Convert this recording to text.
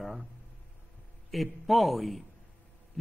E poi.